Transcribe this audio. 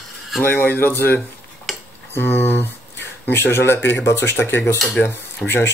No i moi drodzy, myślę, że lepiej chyba coś takiego sobie wziąć.